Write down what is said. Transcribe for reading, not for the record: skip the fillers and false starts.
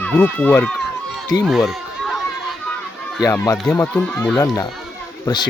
Group work, team work या माध्यमातून मुलांना प्रशिक्षण.